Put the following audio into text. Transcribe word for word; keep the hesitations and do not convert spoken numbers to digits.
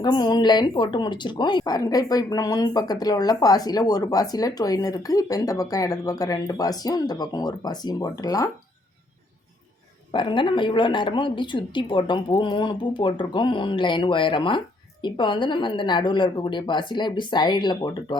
இங்கே மூணு லைன் போட்டு முடிச்சிருக்கோம். பாருங்கள், இப்போ இப்போ நம்ம முன் பக்கத்தில் உள்ள பாசியில் ஒரு பாசியில் டொயின் இருக்குது. இப்போ இந்த பக்கம் இடது பக்கம் ரெண்டு பாசியும் இந்த பக்கம் ஒரு பாசியும் போட்டுடலாம். பாருங்கள், நம்ம இவ்வளோ நேரமும் இப்படி சுற்றி போட்டோம். பூ மூணு பூ போட்டிருக்கோம், மூணு லைன் உயரமாக. இப்போ வந்து நம்ம இந்த நடுவில் இருக்கக்கூடிய பாசியில் இப்படி சைடில் போட்டுட்டு.